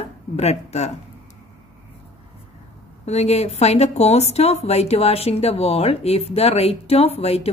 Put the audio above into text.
Breadth. Find the cost of white washing the wall if the rate of white